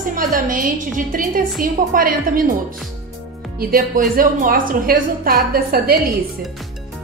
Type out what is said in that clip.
Aproximadamente de 35 a 40 minutos. E depois eu mostro o resultado dessa delícia.